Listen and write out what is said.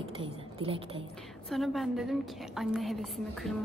Teyze, Dilek teyze. Sonra ben dedim ki anne hevesimi kırma.